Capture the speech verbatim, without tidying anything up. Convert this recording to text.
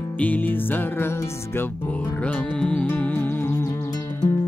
или за разговором.